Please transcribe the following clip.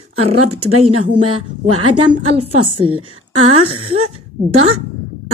الربط بينهما وعدم الفصل. أخ ض.